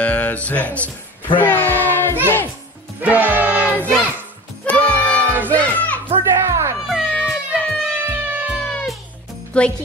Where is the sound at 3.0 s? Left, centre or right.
Centre.